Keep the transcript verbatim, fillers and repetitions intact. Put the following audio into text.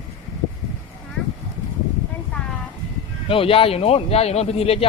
แว่นตา โน่ย่าอยู่โน่นย่าอยู่โน่นพิธีเรียกย่า